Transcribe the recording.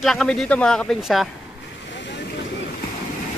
Lang kami dito mga kapingsa.